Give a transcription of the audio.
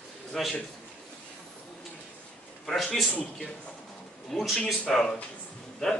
Значит, прошли сутки, лучше не стало, да?